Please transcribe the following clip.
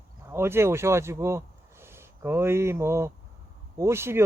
어제 오셔가지고 거의 뭐 50여